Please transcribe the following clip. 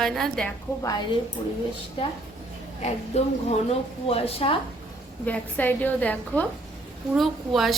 না। দেখো বাইরের পরিবেশটা একদম ঘন কুয়াশা, ব্যাক সাইডেও দেখো পুরো কুয়াশা।